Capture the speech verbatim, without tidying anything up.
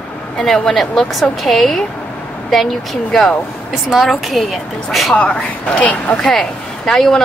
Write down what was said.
And then when it looks okay, then you can go. It's not okay yet. There's a car. Okay. Okay. Now you wanna